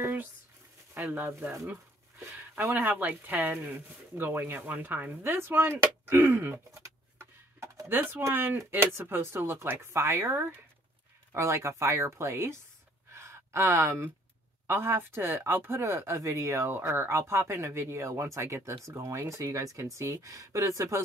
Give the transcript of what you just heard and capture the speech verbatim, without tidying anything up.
I love them. I want to have like ten going at one time. This one, this one is supposed to look like fire or like a fireplace. Um, I'll have to, I'll put a, a video, or I'll pop in a video once I get this going so you guys can see, but it's supposed